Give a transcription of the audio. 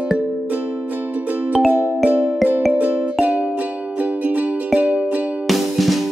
(no speech)